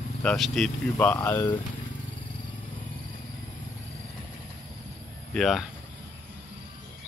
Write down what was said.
Da steht überall, ja.